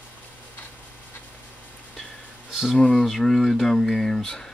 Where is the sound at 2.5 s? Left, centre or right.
Centre.